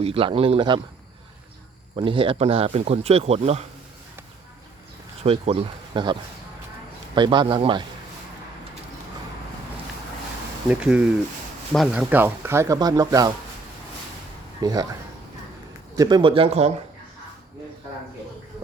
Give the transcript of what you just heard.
อีกหลังหนึ่งนะครับ วันนี้ให้แอดปนาเป็นคนช่วยขนเนาะ ช่วยขนนะครับ ไปบ้านหลังใหม่ นี่คือบ้านหลังเก่า คล้ายกับบ้านน็อกดาวน์ นี่ฮะ เก็บไปหมดยังของ กำลังเก็บ